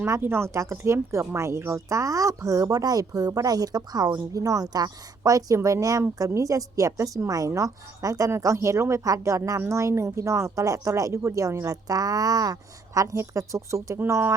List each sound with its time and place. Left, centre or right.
0.2 s speech: right
4.3 s a woman's voice: right